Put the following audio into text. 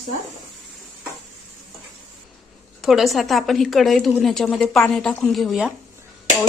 थोडंसं आता आपण ही कढई धुवून याच्यामध्ये पाणी टाकून घेऊया. पाहू.